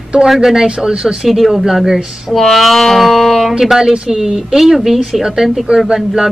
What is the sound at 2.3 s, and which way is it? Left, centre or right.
Speech, centre.